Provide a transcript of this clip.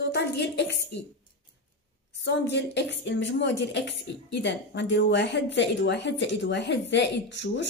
Total ديال x i، somme ديال x i، المجموع ديال x i. إذا غنديرو 1 زائد 1 زائد 1 زائد 2.